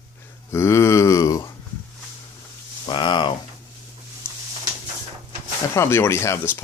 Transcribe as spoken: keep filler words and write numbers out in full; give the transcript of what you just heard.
Ooh. Wow. I probably already have this.